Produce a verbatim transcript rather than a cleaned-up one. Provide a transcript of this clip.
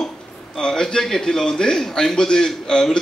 எஸ்ஜேகேடியில் வந்து ஐம்பது.